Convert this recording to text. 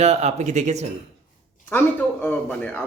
আপনি কি দেখেছেন? আমি তো মানে।